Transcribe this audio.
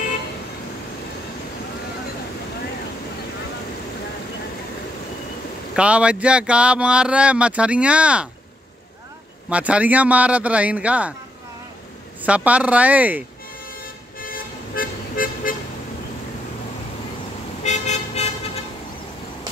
का भज्जा का मार रहा है? मछरियां मछरियां मारत रही इनका सपर रहे।